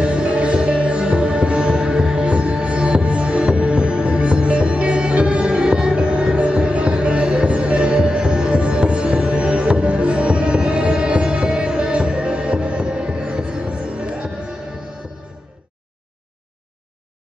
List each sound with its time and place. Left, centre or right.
0.0 s music: right